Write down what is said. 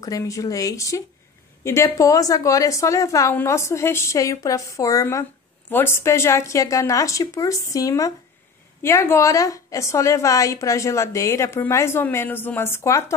Creme de leite. E depois, agora é só levar o nosso recheio para a forma. Vou despejar aqui a ganache por cima. E agora é só levar aí para a geladeira por mais ou menos umas 4